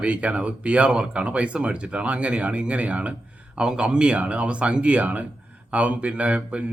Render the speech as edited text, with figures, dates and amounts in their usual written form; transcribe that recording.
അറിയിക്കാൻ അത് PR വർക്കാണ്, പൈസ മേടിച്ചിട്ടാണ്, അങ്ങനെയാണ് ഇങ്ങനെയാണ്, അവൻ കമ്മിയാണ്, അവൻ സംഘിയാണ്, അവൻ പിന്നെ.